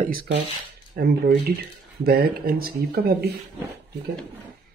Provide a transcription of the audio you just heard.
इसका embroidered back and sleeve का fabric, ठीक है।